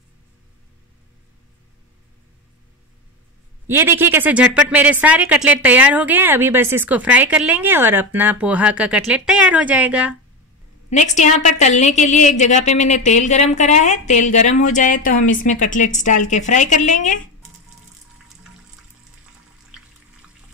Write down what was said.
ये देखिए कैसे झटपट मेरे सारे कटलेट तैयार हो गए हैं। अभी बस इसको फ्राई कर लेंगे और अपना पोहा का कटलेट तैयार हो जाएगा। नेक्स्ट यहाँ पर तलने के लिए एक जगह पे मैंने तेल गरम करा है। तेल गरम हो जाए तो हम इसमें कटलेट्स डाल के फ्राई कर लेंगे।